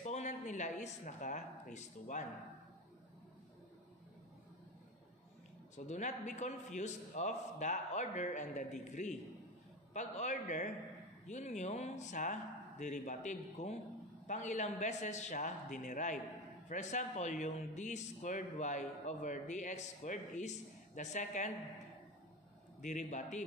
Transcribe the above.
Exponent nila is naka raised to 1. So do not be confused of the order and the degree. Pag order, yun yung sa derivative kung pang ilang beses siya dinerive. For example, yung d squared y over dx squared is the second derivative.